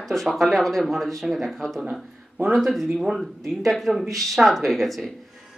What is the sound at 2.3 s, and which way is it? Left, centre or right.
Speech, right.